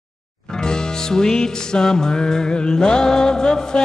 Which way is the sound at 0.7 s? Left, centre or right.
Centre.